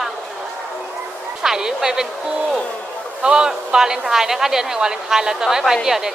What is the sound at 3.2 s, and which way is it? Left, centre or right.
Speech, centre.